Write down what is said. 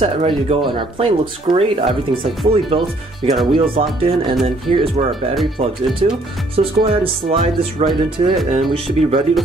Set and ready to go, and our plane looks great. Everything's like fully built. We got our wheels locked in, and then here is where our battery plugs into. So let's go ahead and slide this right into it, and we should be ready to